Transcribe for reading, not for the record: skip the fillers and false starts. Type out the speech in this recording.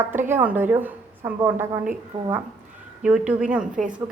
കത്രിക കൊണ്ടൊരു സംഭവം ഉണ്ടാക്കാൻ വേണ്ടി പോവാം. യൂട്യൂബിനും ഫേസ്ബുക്കിനും.